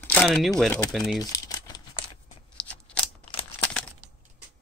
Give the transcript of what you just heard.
Found a new way to open these.